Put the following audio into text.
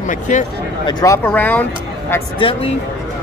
My kit, I drop around accidentally.